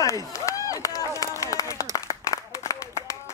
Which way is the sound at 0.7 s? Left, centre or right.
Left.